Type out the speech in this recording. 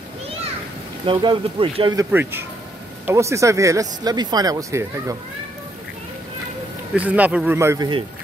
No, we'll go over the bridge, over the bridge. Oh, what's this over here? Let me find out what's here. Hang on. This is another room over here.